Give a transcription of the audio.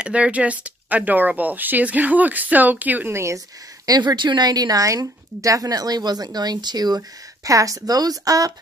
They're just adorable. She is going to look so cute in these. And for $2.99, definitely wasn't going to pass those up.